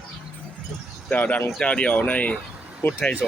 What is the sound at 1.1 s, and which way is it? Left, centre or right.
Speech, left.